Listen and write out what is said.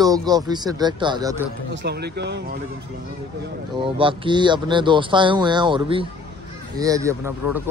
लोग ऑफिस से डायरेक्ट आ जाते होते हैं। अस्सलाम वालेकुम। तो बाकी अपने दोस्त आए हुए हैं और भी। ये है जी अपना प्रोटोकॉल।